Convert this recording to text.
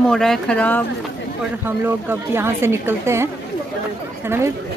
हो रहा है ख़राब और हम लोग अब यहाँ से निकलते हैं, है ना?